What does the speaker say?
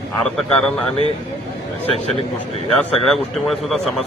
अर्थकारण आणि शैक्षणिक गोष्टी, या सगळ्या गोष्टीमुळे सुद्धा समाज.